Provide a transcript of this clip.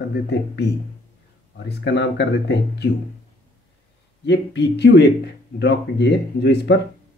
कर देते हैं P और इसका नाम कर देते हैं Q। ये PQ एक ड्रॉ किए जो इस पर।